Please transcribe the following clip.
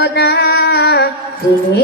না। যিনি।